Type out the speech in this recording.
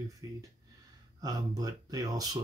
feet. But they also